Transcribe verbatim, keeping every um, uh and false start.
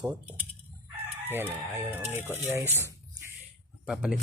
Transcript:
Ayan, oh, ayaw na umikot guys. Papalit.